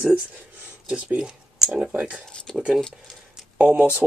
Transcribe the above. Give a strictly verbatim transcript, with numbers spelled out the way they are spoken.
Just be kind of like looking almost.